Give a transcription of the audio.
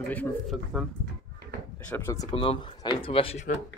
Byliśmy przedtem, jeszcze przed sekundą, zanim tu weszliśmy.